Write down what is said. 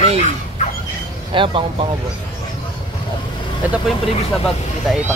Male. Ayan, pangong-pango, boss. Ito po yung previous na bag, Tita A.